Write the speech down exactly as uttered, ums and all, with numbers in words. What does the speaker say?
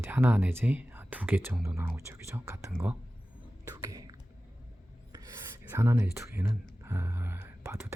하나 내지 두 개 정도 나오죠. 그죠? 같은 거 두 개. 그래서 하나 내지 두 개는 아, 봐도.